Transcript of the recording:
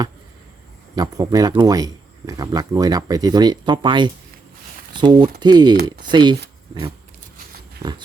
ดับ 6 ในหลักหน่วยนะครับหลักหน่วยดับไปที่ตัวนี้ต่อไป สูตรที่ 4 นะครับ